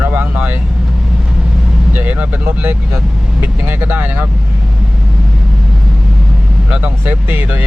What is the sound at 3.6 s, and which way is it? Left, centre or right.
Speech, right.